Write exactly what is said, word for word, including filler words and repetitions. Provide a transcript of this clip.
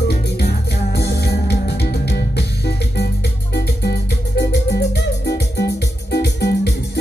Kinata.